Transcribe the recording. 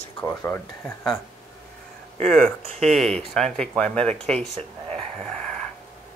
Of course. Okay, time to take my medication.